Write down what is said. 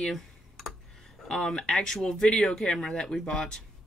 Actual video camera that we bought.